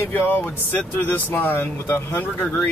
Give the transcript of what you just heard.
Of y'all would sit through this line with 100 degree